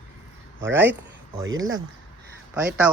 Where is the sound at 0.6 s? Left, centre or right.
Centre.